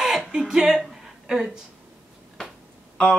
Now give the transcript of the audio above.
2, 3.